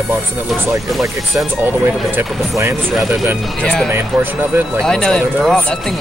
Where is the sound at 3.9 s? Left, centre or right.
Right.